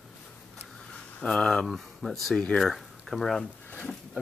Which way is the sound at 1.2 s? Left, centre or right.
Centre.